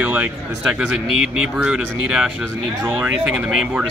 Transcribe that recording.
Feel like this deck doesn't need Nibiru, doesn't need Ash, doesn't need Droll or anything, and the main board is